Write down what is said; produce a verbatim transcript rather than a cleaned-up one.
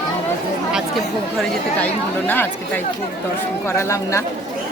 আজকে ভোগ ঘরে যেতে টাইম হলো না, আজকে তাই ভোগ দর্শন করালাম না।